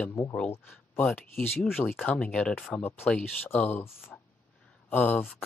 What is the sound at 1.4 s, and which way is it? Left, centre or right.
Speech, left.